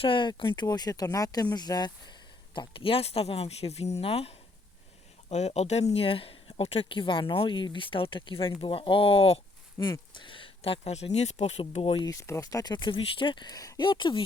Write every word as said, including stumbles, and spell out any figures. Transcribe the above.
Kończyło się to na tym, że tak, ja stawałam się winna, ode mnie oczekiwano i lista oczekiwań była o, mm, taka, że nie sposób było jej sprostać oczywiście. I oczywiście.